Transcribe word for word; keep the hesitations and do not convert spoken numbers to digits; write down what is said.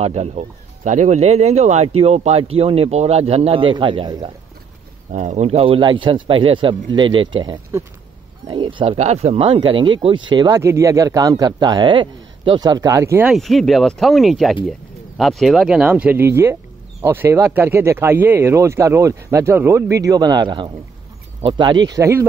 Model हो। सारे को ले लेंगे, R T O पार्टियों निपोरा झन्ना देखा जाएगा। हाँ, उनका वो लाइसेंस पहले सब ले लेते हैं। नहीं, सरकार से मांग करेंगे, कोई सेवा के लिए अगर काम करता है तो सरकार के यहाँ इसकी व्यवस्था होनी चाहिए। आप सेवा के नाम से लीजिए और सेवा करके दिखाइए रोज का रोज। मैं तो रोज वीडियो बना रहा हूँ और तारीख सही।